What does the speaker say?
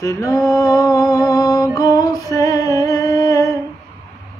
लोगों से।